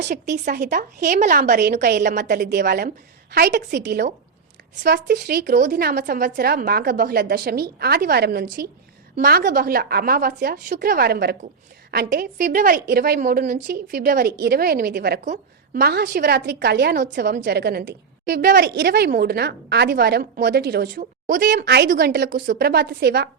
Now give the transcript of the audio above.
శక్తి సహిత హేమలాంబ రేణుక ఎల్లమ్మ తల్లి దేవాలయం హైటెక్ సిటీలో స్వస్తి శ్రీ క్రోధినామ సంవత్సర మాఘబహుళ దశమి ఆదివారం నుంచి మాఘబహుళ అమావాస్య శుక్రవారం వరకు, అంటే ఫిబ్రవరి 23 నుంచి ఫిబ్రవరి 28 వరకు మహాశివరాత్రి కళ్యాణోత్సవం జరగనుంది. ఫిబ్రవరి 23న ఆదివారం మొదటి రోజు ఉదయం 5 గంటలకు సుప్రభాత సేవ.